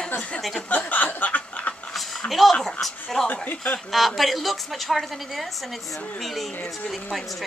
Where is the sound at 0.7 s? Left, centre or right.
Left.